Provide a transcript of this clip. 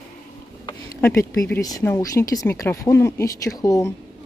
Опять появились наушники с микрофоном и с чехлом.